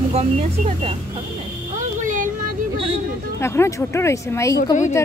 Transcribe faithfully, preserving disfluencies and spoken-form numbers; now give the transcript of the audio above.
গম নিয়ে আসি বেটা, খাবে না? এখনো ছোট রয়েছে মা এই কবুতর।